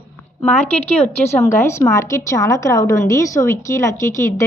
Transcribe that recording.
మార్కెట్కి వచ్చేసాం guys. Market చాలా క్రౌడ్ ఉంది. సో విక్కీ లక్కీకి ఇద్దరు.